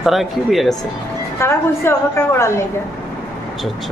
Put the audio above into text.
তারা কি হইয়া গেছে? তারা কইছে অপেক্ষা করার লেগে। আচ্ছা।